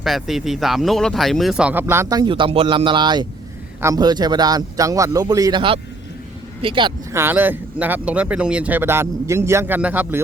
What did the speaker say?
8443 นุรถไถมือสองครับร้านตั้งอยู่ตำบลลำนาราย อำเภอชัยบาดาลจังหวัดลพบุรีนะครับ พิกัดหาเลยนะครับ ตรงนั้นเป็นโรงเรียนชัยบาดาลเยื้องๆกันนะครับหรือ